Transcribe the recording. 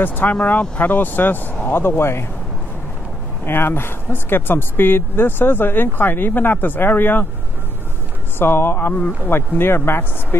This time around, pedal assist all the way. And let's get some speed. This is an incline even at this area. So I'm like near max speed.